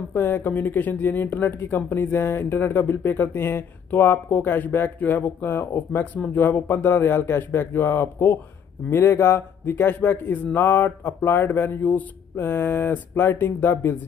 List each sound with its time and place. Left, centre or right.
0.1 s speech: left